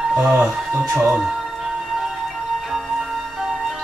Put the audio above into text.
啊，都巧了。